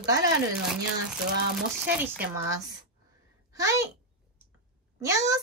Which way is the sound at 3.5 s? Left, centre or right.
Centre.